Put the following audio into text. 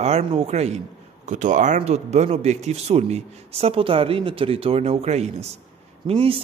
Armë në Ukrainë. Këto armë do të bëhen objektiv sulmi, sapo të arrijnë në territorin e Ukrainës. Ministri.